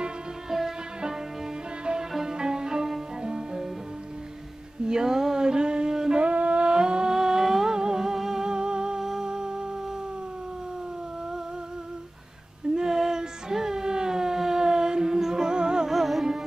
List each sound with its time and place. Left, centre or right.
0.5 s music: centre
2.1 s music: right
4.8 s mantra: right
6.3 s humming: right; by 7.7 s centre
7.7 s music: right
12.7 s music: centre
15.9 s carnatic music: centre